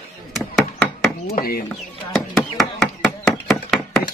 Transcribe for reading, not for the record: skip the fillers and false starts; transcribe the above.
โอ้ย